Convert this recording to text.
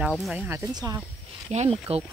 Lộn rồi hồi tính sau. Đi hái măng cụt.